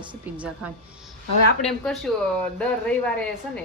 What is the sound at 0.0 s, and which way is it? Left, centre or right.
Speech, centre.